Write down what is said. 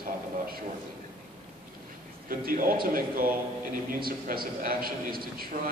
Talk about shortly. But the ultimate goal in immune suppressive action is to try